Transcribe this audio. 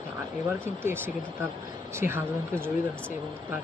আর এবার কিন্তু এসে কিন্তু তার সেই হাজব্যান্ডকে জড়িয়ে ধরেছে এবং তার।